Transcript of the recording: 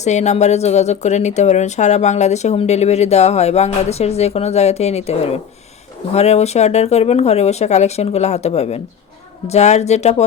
এই নাম্বারে যোগাযোগ করে নিতে পারবেন। সারা বাংলাদেশে হোম ডেলিভারি দেওয়া হয়, বাংলাদেশের যে কোনো জায়গা থেকে নিতে পারবেন। ঘরে বসে অর্ডার করবেন, ঘরে বসে কালেকশনগুলো হাতে পাবেন। যার যেটা।